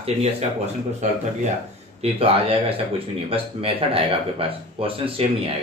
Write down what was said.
10 years का question को solve कर लिया तो ये तो आ जाएगा, ऐसा कुछ भी नहीं, बस मेथड आएगा आपके पास, क्वेश्चन सेम नहीं आएगा।